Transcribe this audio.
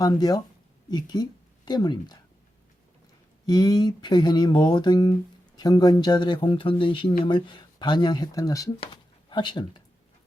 포함되어 있기 때문입니다. 이 표현이 모든 경건자들의 공통된 신념을 반영했다는 것은 확실합니다.